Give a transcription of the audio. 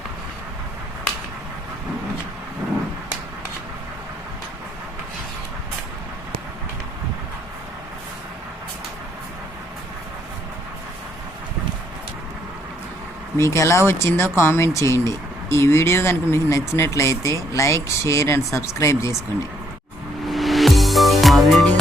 మీకు ఎలా వచ్చిందో కామెంట్ చేయండి. ఈ వీడియో కనుక మీకు నచ్చినట్లయితే like, share and subscribe చేసుకోండి. మా వీడియో.